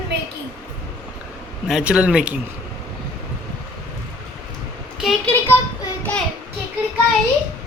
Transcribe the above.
Making. Natural making. खेकडी का काय, खेकडी काय?